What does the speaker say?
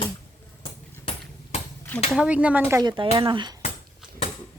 Magkahawig naman kayo tayo, ano?